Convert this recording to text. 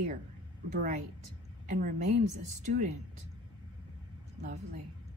Bright, and remains a student. Lovely.